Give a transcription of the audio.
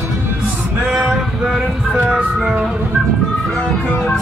Snap that fast now.